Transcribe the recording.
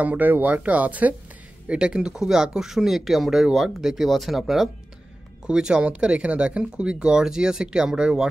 Embroidery ওয়ার্কটা আছে, এটা কিন্তু খুবই আকর্ষণীয় একটি এমব্রয়ডারি ওয়ার্ক, দেখতে পাচ্ছেন আপনারা, খুবই চমৎকার। এখানে দেখেন খুবই গর্জিয়াস একটি এমব্রয়ডারি ওয়ার্ক।